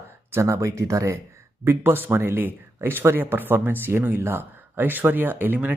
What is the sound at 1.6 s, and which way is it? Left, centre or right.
Speech, right.